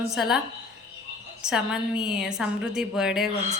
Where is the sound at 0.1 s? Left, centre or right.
Centre.